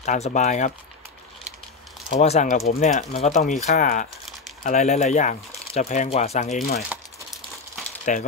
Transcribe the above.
ตามสบายครับ เพราะว่าสั่งกับผมเนี่ยมันก็ต้องมีค่า อะไรหลายๆอย่างจะแพงกว่าสั่งเองหน่อย แต่ก็